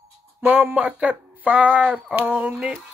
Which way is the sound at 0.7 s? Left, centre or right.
Right.